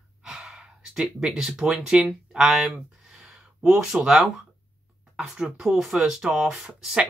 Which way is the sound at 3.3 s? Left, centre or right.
Centre.